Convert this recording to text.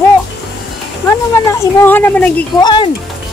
Ano man ang imuha naman ang gikuan?